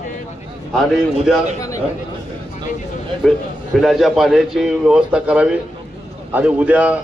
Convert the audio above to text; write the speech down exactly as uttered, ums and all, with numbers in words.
आणि उद्या पि- पिण्याच्या पाण्याची व्यवस्था करावी आणि उद्या.